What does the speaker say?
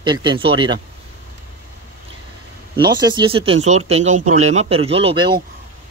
El tensor, mira. No sé si ese tensor tenga un problema, pero yo lo veo.